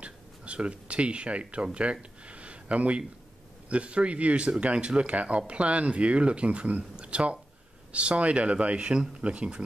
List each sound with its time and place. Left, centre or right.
0.0 s speech: right